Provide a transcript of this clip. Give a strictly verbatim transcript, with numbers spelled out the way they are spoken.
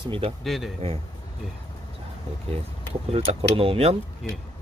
습니다. 네네. 예. 예. 자, 이렇게 토크를 딱 걸어 놓으면 예.